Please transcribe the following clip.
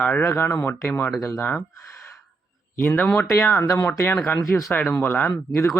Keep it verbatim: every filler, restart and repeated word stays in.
அழகான மொட்டை மாடுகள் தான். இந்த மொட்டையா அந்த மொட்டையான்னு கன்ஃபியூஸ் ஆகிடும் போல். இது.